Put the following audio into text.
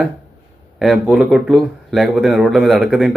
పూల కొట్లు, లేకపోతే రోడ్ల మీద అడక తింటారు.